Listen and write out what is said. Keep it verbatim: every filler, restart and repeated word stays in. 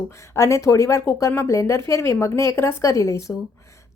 અને થોડીવાર કુકરમાં બ્લેન્ડર ફેરવી મગને એકરસ કરી લઈશું.